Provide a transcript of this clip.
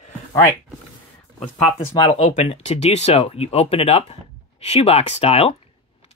All right, let's pop this model open. To do so, you open it up, shoebox style.